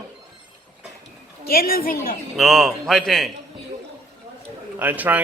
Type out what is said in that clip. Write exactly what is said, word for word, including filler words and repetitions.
깨는 생각. 어, 화이팅. I try.